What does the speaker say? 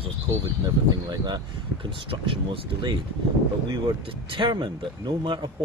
Of COVID and everything like that, construction was delayed. But we were determined that no matter